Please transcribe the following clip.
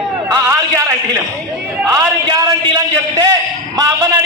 6 గ్యారంటీలు, 6 గ్యారంటీలు అని చెప్తే మా అవ్వని.